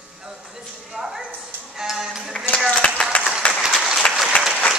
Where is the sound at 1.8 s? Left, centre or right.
Centre.